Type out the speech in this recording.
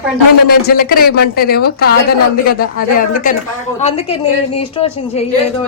నిన్న నేను జీలకర్ర ఏమంటేనేమో కాదని అంది కదా, అదే అందుకని అందుకే నీ ఇష్టం వచ్చింది చెయ్యి ఏదో.